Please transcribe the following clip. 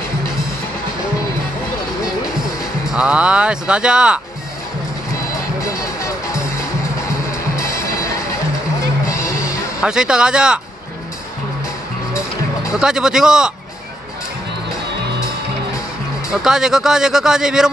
나이스, 가자. 할 수 있다, 가자. 끝까지 버티고. 끝까지, 끝까지, 끝까지 밀어.